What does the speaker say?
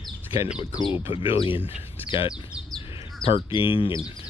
It's kind of a cool pavilion. It's got parking and